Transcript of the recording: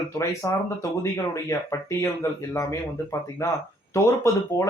துறை சார்ந்த தொகுதிகளுடைய பட்டியல்கள் எல்லாமே வந்து பார்த்தீங்கன்னா தோற்பது போல.